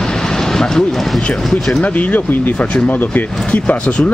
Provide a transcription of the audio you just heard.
Ma lui no, diceva, qui c'è il naviglio, quindi faccio in modo che chi passa sul